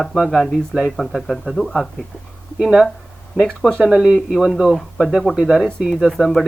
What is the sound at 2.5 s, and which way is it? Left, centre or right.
Speech, centre.